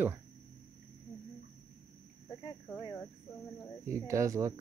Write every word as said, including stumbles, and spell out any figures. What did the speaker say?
Mm-hmm. Look how cool he looks, Lumen, with his tail. He does look.